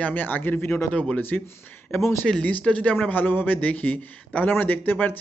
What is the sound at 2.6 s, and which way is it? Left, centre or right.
Speech, left.